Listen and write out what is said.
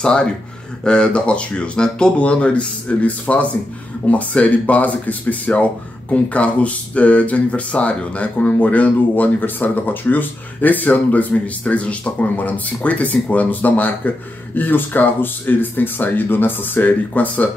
Da Hot Wheels, né? Todo ano eles fazem uma série básica especial com carros de aniversário, né? Comemorando o aniversário da Hot Wheels. Esse ano, 2023, a gente está comemorando 55 anos da marca e os carros eles têm saído nessa série com essa